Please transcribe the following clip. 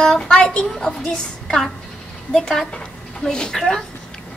Fighting of this cat, the cat may be cry.